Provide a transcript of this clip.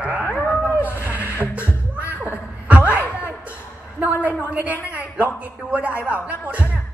เอาเฮ้ย นอนเลยนอนเลย กินเองได้ไง ลองกินดูว่าได้เปล่า แล้วหมดแล้วเนี่ย